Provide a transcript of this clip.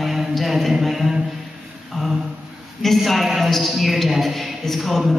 My own death and my own misdiagnosed near death is called.